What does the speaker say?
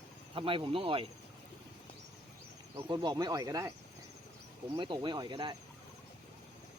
ทำไมผมต้องอ่อย บางคนบอกไม่อ่อยก็ได้ ผมไม่ตกไม่อ่อยก็ได้